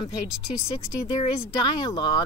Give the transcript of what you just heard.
On page 260, there is dialogue.